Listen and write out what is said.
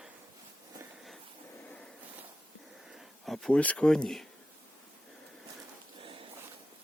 А польського ні.